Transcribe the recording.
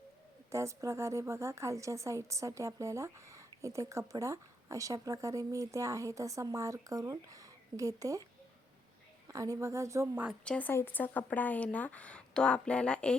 त्याचप्रकारे बघा खालच्या साईडसाठी आपल्याला इथे कपडा अशा प्रकारे मी इथे आहे तसा मार्क करून घेते. आणि बघा जो मागच्या साईडचा कपडा आहे ना तो आपल्याला एक